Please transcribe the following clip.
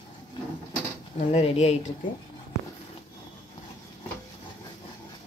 நல்லா ரெடி ஆகிட்டுருக்கு.